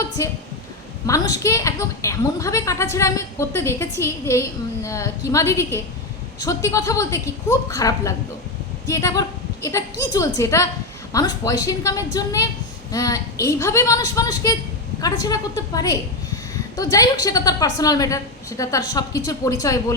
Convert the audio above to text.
হচ্ছে মানুষকে একদম এমনভাবে কাটাছেঁড়া আমি করতে দেখেছি যে এই কিমা দিদিকে সত্যি কথা বলতে কি খুব খারাপ লাগতো যে এটা আবার এটা কি চলছে, এটা মানুষ পয়সা ইনকামের জন্যে এইভাবে মানুষ মানুষকে কাটাছেঁড়া করতে পারে। তো যাই হোক, সেটা তার পার্সোনাল ম্যাটার, সেটা তার সব কিছুর পরিচয় বলে।